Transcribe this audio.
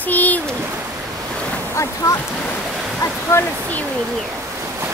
Seaweed. A ton of seaweed here.